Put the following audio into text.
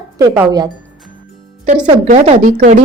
ते पाहूयात. तर सगळ्यात आधी कढी.